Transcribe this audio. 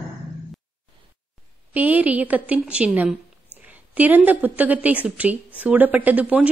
பேரியக்கத்தின் சின்னம். திறந்த புத்தகத்தை சுற்றி சூடப்பட்டது போன்ற.